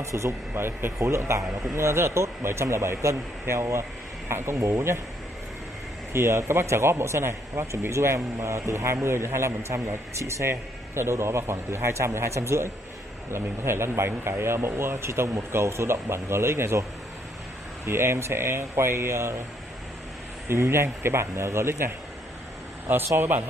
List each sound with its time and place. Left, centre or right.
0.0 s speech: right
6.1 s speech: right
17.8 s speech: right
20.4 s speech: right
23.1 s speech: right